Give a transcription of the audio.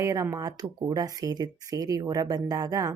ಮಾತು ಕೂಡ ಸೇರಿ ಸೇರಿ ಹೊರಬಂದಾಗ.